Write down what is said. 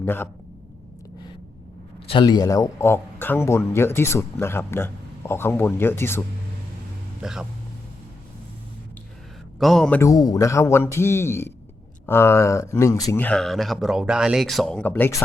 นะครับ เฉลี่ยแล้วออกข้างบนเยอะที่สุดนะครับนะออกข้างบนเยอะที่สุด นะครับ ก็มาดูนะครับวันที่1สิงหานะครับเราได้เลข 2 กับเลข